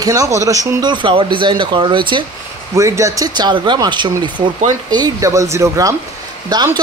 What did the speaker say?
দেখে নাও কতটা সুন্দর ফ্লাওয়ার ডিজাইনটা করা রয়েছে। ওয়েট যাচ্ছে 4 গ্রাম 800 মিলি, 4.800 গ্রাম। দাম।